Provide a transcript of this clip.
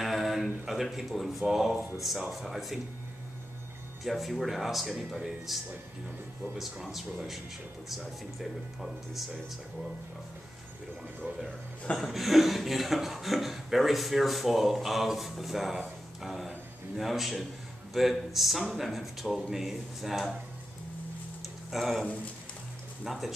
And other people involved with self-help, I think, yeah, if you were to ask anybody, it's like, you know, what was Gronk's relationship with, I think they would probably say, it's like, well, we don't want to go there. You know, very fearful of that notion. But some of them have told me that, not that